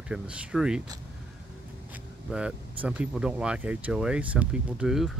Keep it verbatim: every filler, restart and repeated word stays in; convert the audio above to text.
In the street, but some people don't like H O A, some people do.